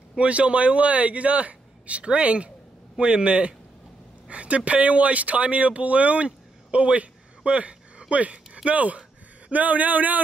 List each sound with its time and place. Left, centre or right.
0.2 s a man's voice: right